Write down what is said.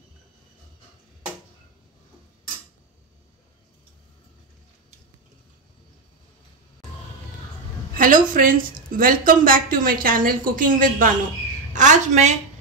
Hello friends, welcome back to my channel cooking with Bano. आज मैं